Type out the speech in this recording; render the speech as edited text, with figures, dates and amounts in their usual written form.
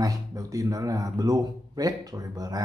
Này, đầu tiên đó là blue, red rồi brown.